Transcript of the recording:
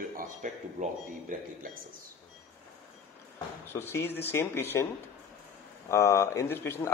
Aspect to block the brachial plexus. So C is the same patient. In this patient,